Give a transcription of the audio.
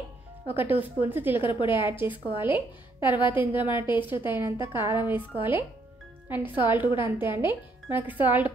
ఒక 2 స్పూన్స్ జీలకర్ర పొడి యాడ్ చేసుకోవాలి. తర్వాత ఇందులో మన టేస్ట్ తగినంత కారం వేసుకోవాలి. అండ్ సాల్ట్ కూడా అంతే అండి. మనకి సాల్ట్.